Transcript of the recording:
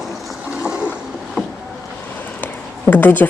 Gdy